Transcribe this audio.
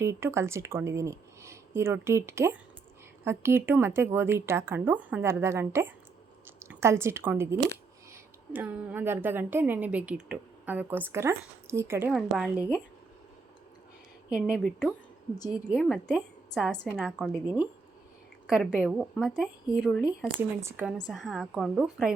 ಹಿಟ್ಟು ಕಲಸಿಟ್ಕೊಂಡಿದ್ದೀನಿ. ಈ ರೊಟ್ಟಿ ಹಿಟ್ಟಿಗೆ ಅಕ್ಕಿ ಹಿಟ್ಟು ಮತ್ತು ಗೋಧಿ ಹಿಟ್ಟು ಹಾಕ್ಕೊಂಡು ಒಂದು ಅರ್ಧ ಗಂಟೆ ಕಲಸಿಟ್ಕೊಂಡಿದ್ದೀನಿ. ಒಂದು ಅರ್ಧ ಗಂಟೆ ನೆನೆಬೇಕಿಟ್ಟು. ಅದಕ್ಕೋಸ್ಕರ ಈ ಕಡೆ ಒಂದು ಬಾಣಲಿಗೆ ಎಣ್ಣೆ ಬಿಟ್ಟು ಜೀರಿಗೆ ಮತ್ತು ಸಾಸಿವೆನ ಹಾಕ್ಕೊಂಡಿದ್ದೀನಿ. ಕರಿಬೇವು ಮತ್ತು ಈರುಳ್ಳಿ, ಹಸಿಮೆಣಸಿನ್ಕಾಯನ್ನು ಸಹ ಹಾಕ್ಕೊಂಡು ಫ್ರೈ.